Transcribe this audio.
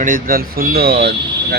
ನೋಡಿ, ಇದ್ರಲ್ಲಿ ಫುಲ್ಲು.